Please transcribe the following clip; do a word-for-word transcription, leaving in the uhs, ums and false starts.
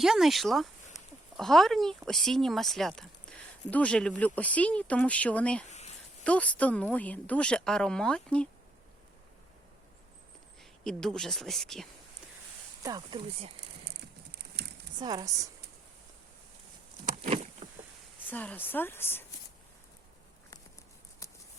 Я знайшла гарні осінні маслята. Дуже люблю осінні, тому що вони товстоногі, дуже ароматні і дуже слизькі. Так, друзі, зараз, зараз, зараз.